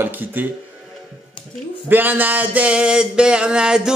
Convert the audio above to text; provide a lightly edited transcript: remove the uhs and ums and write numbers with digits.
Le quitter. Bernadette, Bernadou.